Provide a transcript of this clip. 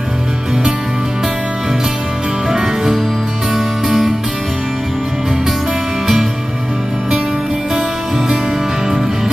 (no speech)